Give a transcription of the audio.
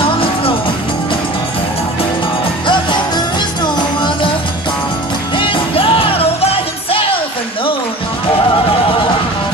On the throne. Like him there is no other. He's God all by himself alone.